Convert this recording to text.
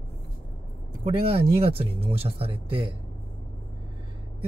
これが2月に納車されて、で、